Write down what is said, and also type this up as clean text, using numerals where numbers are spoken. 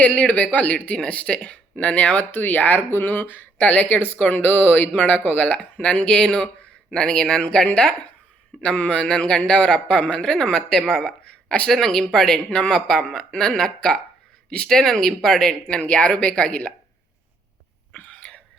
ಎಲ್ಲಿಡಬೇಕೋ ಅಲ್ಲಿಡ್ತೀನಿ ಅಷ್ಟೇ. ನಾನು ಯಾವತ್ತೂ ಯಾರಿಗೂ ತಲೆ ಕೆಡಿಸ್ಕೊಂಡು ಇದು ಮಾಡೋಕ್ಕೋಗಲ್ಲ. ನನಗೇನು, ನನಗೆ ನನ್ನ ಗಂಡ, ನನ್ನ ಗಂಡ ಅವರ ಅಪ್ಪ ಅಮ್ಮ ಅಂದರೆ ನಮ್ಮ ಅತ್ತೆ ಮಾವ ಅಷ್ಟೇ ನಂಗೆ ಇಂಪಾರ್ಟೆಂಟ್. ನಮ್ಮ ಅಪ್ಪ ಅಮ್ಮ, ನನ್ನ ಅಕ್ಕ, ಇಷ್ಟೇ ನನಗೆ ಇಂಪಾರ್ಟೆಂಟ್. ನನಗೆ ಯಾರೂ ಬೇಕಾಗಿಲ್ಲ.